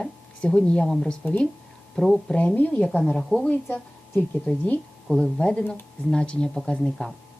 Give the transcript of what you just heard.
Сьогодні я вам розповім про премію, яка нараховується тільки тоді, коли введено значення показника.